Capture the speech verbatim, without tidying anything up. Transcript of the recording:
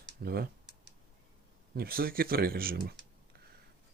Два. Ні, все-таки три режими.